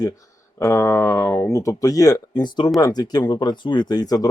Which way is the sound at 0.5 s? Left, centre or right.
Left.